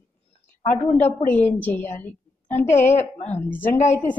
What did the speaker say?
అటువంటప్పుడు ఏం చేయాలి అంటే, నిజంగా అయితే